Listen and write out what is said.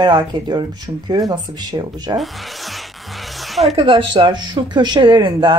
Merak ediyorum çünkü nasıl bir şey olacak. Arkadaşlar şu köşelerinden